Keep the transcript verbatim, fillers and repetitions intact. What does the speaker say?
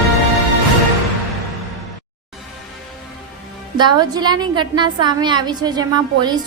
દાહોદ જિલ્લાની ઘટના સામે આવી છે, જેમાં પોલીસ.